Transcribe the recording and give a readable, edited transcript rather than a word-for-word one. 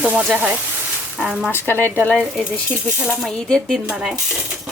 মজা হয়। আর মাসকালাইয়ের ডালের এই যে শিল্পী খালাম্মা ঈদের দিন বানায়।